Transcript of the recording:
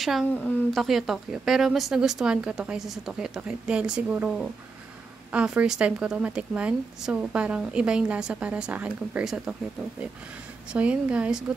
Siyang Tokyo Tokyo. Pero mas nagustuhan ko to kaysa sa Tokyo Tokyo. Dahil siguro first time ko to matikman. So, parang iba yung lasa para sa akin compare sa Tokyo Tokyo. So, yun guys.